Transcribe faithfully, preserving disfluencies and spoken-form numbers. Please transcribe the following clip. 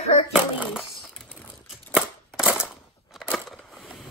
Hercules.